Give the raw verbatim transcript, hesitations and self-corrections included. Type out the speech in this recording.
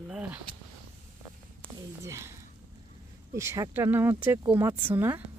এই যে এই শাকটার নাম হচ্ছে কোমাতসুনা।